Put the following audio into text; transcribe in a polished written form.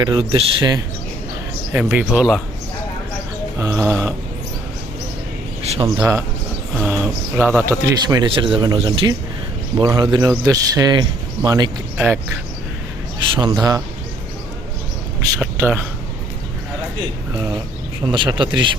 এটার উদ্দেশ্যে এমভি ভোলা সন্ধ্যা রাত 8টা 30 মিনিটে ছেড়ে যাবে নৌযানটি। বোরহানউদ্দিনের উদ্দেশ্যে মানিক 1 সন্ধ্যা 7টা 30।